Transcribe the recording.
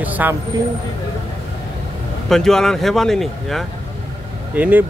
Samping penjualan hewan ini ya. Ini.